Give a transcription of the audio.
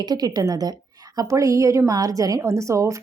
കിട്ടുന്നത്. അപ്പോൾ ഈ ഒരു മാർജറിൻ ഒന്ന് സോഫ്റ്റ്.